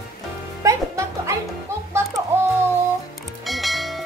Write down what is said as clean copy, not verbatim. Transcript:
Sprite ba to? Ay, Coke ba to o ano?